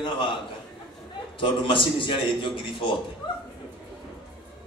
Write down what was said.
Na banga tondũ macini ciarĩhĩtio ngiri 40.